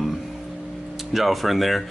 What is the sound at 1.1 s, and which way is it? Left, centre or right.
Speech, centre.